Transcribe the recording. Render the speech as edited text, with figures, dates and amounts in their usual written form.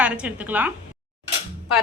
அரைச்சி எடுத்துக்கலாம்.